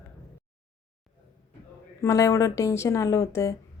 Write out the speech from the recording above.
मला एवढं टेन्शन आलं होतं.